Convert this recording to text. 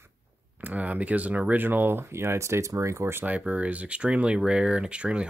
Because an original United States Marine Corps sniper is extremely rare and extremely